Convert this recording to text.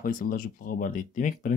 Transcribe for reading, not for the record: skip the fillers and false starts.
Faysallar juplıǵı bar deydi. Demek,